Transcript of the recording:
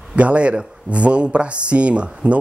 Galera, vamos para cima. Não